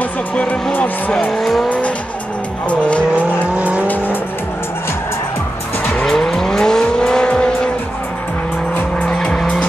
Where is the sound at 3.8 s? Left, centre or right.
Left.